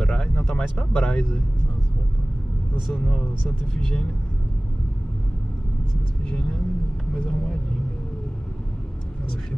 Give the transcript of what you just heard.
Brás, não, tá mais pra Brás, velho. As roupas. No Santa Efigênia. Santa Efigênia é mais arrumadinho. Nossa, aqui.